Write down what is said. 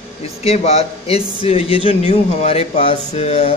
इसके बाद इस ये जो न्यू हमारे पास।